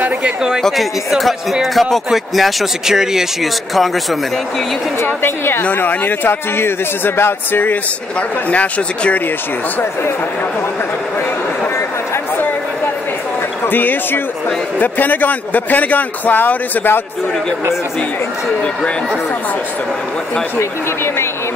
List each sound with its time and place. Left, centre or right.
0.6 s speech: centre
3.7 s speech: centre
5.0 s a woman's voice: left
8.5 s speech: left
13.7 s a man's voice: left
20.5 s speech: left